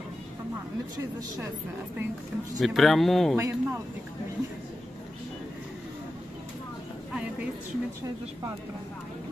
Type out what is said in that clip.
Taman, 1,66 m. Asta e încă pentru cineva E prea mult. Mai înalt decât mine. A, e că este și 1,64 m.